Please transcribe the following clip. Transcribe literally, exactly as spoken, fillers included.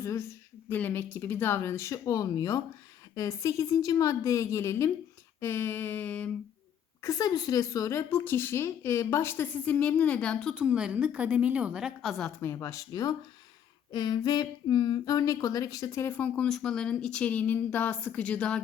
Özür dilemek gibi bir davranışı olmuyor. sekizinci maddeye gelelim. Ee, kısa bir süre sonra bu kişi başta sizi memnun eden tutumlarını kademeli olarak azaltmaya başlıyor. Ve örnek olarak işte telefon konuşmalarının içeriğinin daha sıkıcı, daha